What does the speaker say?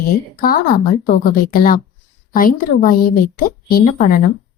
காணாமல் போக வைக்கலாம். 5 ரூபாயை வைத்து என்ன பண்ணணும்?